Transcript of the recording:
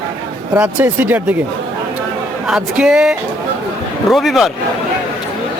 Rajshahi city হাট থেকে। আজকে রবিবার।